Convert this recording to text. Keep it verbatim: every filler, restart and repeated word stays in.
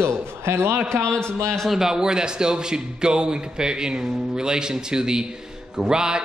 Stove. Had a lot of comments in the last one about where that stove should go in compare in relation to the garage.